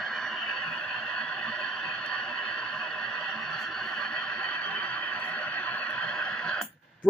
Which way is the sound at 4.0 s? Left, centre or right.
Centre.